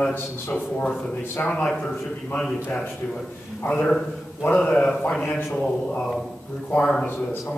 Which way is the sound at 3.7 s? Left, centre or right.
Centre.